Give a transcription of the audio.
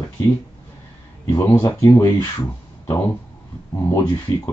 Aqui e vamos aqui no eixo. Então modifico.